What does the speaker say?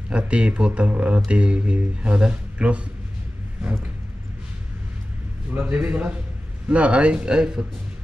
أعطي فوطة، أعطي هذا cloth. Okay. Gloves, baby, gloves? لا، I put.